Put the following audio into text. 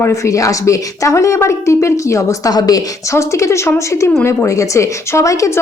ফিরে আসবে। তাহলে এবার দীপের কি অবস্থা হবে? স্বস্তিকে তো সমস্ত মনে পড়ে গেছে। সবাইকে।